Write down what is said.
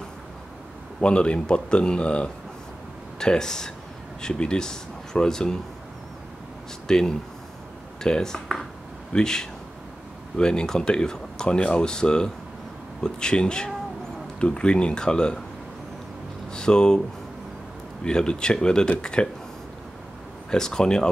One of the important tests should be this fluorescent stain test, which when in contact with corneal ulcer will change to green in color. So we have to check whether the cat has corneal